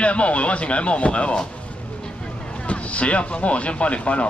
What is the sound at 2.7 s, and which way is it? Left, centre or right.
Speech, left.